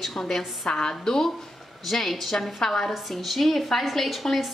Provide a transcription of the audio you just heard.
Condensado. Gente, já me falaram assim, Gi, faz leite